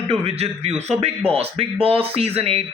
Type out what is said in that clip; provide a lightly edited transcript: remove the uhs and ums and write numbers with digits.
To Vijith View. So Bigg Boss season 8.